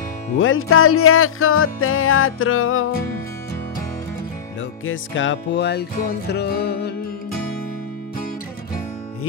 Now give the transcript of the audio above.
Vuelta al viejo teatro, lo que escapó al control.